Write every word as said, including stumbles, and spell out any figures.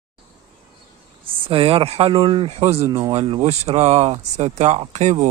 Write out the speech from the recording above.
سيرحل الحزن والبشرى ستعقب.